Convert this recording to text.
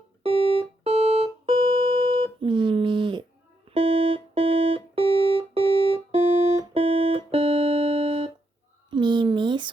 Mi, mi. Mi, mi.